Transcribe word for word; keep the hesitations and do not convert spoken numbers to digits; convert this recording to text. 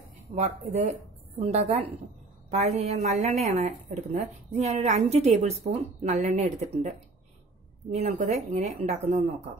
ഇത് ഉണ്ടാക്കാൻ പാകം ചെയ്യാൻ നല്ലെണ്ണയാണ് എടുക്കുന്നത്. ഇത് ഞാനൊരു അഞ്ച് ടേബിൾ സ്പൂൺ നല്ലെണ്ണ എടുത്തിട്ടുണ്ട്. ഇനി നമുക്കത് എങ്ങനെ ഉണ്ടാക്കുന്നതെന്ന് നോക്കാം.